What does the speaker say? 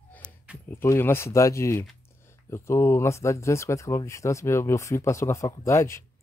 Eu tô na cidade de 250 km de distância. Meu filho passou na faculdade.